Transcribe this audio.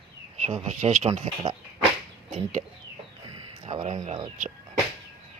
Super taste ఉంటుంది ఇక్కడ తింటే, ఎవరైనా రావచ్చు.